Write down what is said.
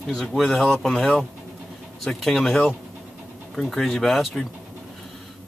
He's like way the hell up on the hill. He's like king on the hill. Freaking crazy bastard.